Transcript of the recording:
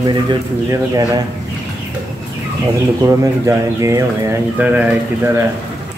मेरे जो चूज़े वगैरह हैं और नुकरों में जाए गए हुए हैं, इधर है किधर है।